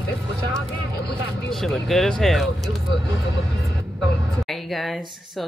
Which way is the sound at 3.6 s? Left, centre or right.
Right.